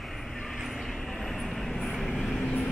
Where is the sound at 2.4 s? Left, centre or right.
Left.